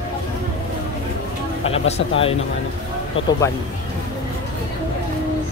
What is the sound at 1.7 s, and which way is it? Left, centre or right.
Speech, left.